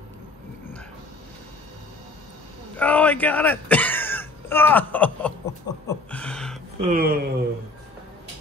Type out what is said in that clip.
Oh, I got it. Oh. Oh.